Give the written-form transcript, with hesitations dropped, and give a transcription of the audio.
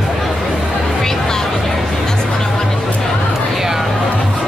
Grape lavender. That's what I wanted to try. Yeah.